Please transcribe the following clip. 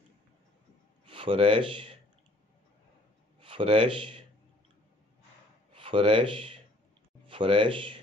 Fresh, fresh, fresh, fresh.